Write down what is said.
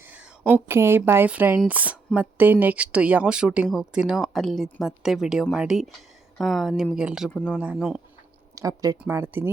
Okay, bye friends. ಮತ್ತೆ next ಯಾವ shooting ಹೋಗ್ತೀನೋ ಅಲ್ಲಿ ಮತ್ತೆ ವಿಡಿಯೋ ಮಾಡಿ ನಿಮಗೆಲ್ರಿಗೂ ನಾನು ಅಪ್ಡೇಟ್ ಮಾಡ್ತೀನಿ.